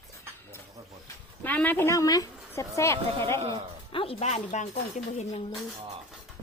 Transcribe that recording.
มามาพี่น้องมาแซ่บๆแท้ๆได้นี่เอ้าอีบ้านี่บางกล้องจนบ่เห็นหยังเลย